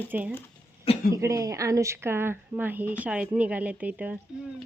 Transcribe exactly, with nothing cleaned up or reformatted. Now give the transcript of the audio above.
इकडे अनुष्का, माही शाळेत निघाले तर इथं.